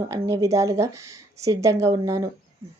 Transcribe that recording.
అన్ని విధాలుగా సిద్ధంగా ఉన్నాను.